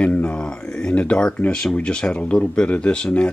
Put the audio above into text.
in the darkness, and we just had a little bit of this and that.